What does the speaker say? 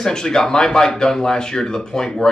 Essentially got my bike done last year to the point where